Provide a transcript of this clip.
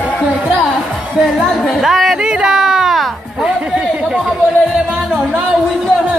Detrás, delante. ¡Dale, Tita! Ok, vamos a ponerle mano. Now we go.